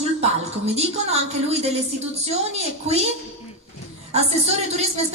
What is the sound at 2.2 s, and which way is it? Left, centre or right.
Speech, centre.